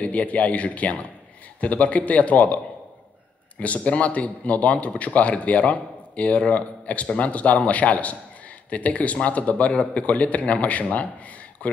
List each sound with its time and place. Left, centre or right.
0.0 s a man's voice: left